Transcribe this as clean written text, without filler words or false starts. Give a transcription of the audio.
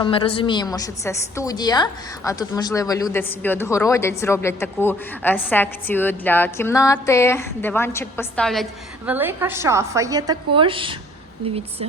Ми розуміємо, що це студія, а тут, можливо, люди собі отгородять, зроблять таку секцію для кімнати, диванчик поставлять. Велика шафа є також. Дивіться.